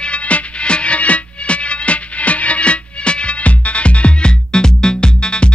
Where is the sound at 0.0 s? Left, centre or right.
Left.